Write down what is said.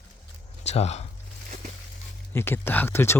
자, 이렇게 딱 들쳐.